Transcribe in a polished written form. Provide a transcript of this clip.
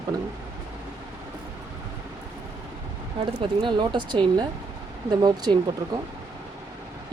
பண்ணுங்கள். அடுத்து பார்த்திங்கன்னா லோட்டஸ் செயினில் இந்த மோப் செயின் போட்டிருக்கோம்.